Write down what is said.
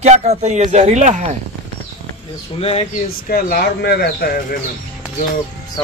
क्या कहते हैं, ये जहरीला है? ये सुने हैं कि इसका लार में रहता है वेनम, जो।